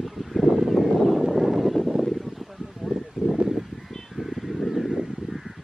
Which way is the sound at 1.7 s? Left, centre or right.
Centre.